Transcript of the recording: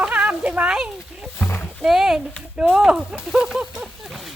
ห้ามใช่ไหม นี่ ดู ดู